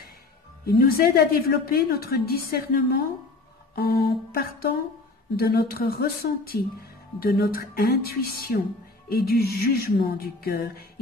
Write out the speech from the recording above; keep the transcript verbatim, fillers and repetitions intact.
Il nous aide à développer notre discernement en partant de notre ressenti, de notre intuition et du jugement du cœur.